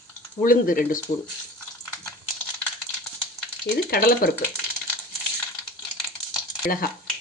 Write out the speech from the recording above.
உளுந்து 2 ஸ்பூன், இது கடலைப்பருப்பு, மிளகாய்.